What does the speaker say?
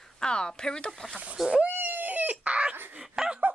Ah, Perry the Platypus. Whee! Ah!